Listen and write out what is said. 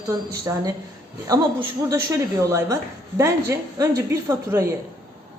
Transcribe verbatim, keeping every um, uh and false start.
İşte hani ama bu burada şöyle bir olay var. Bence önce bir faturayı.